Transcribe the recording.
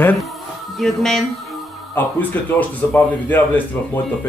И от мен. Ако искате още забавни видеа, влезте в моята.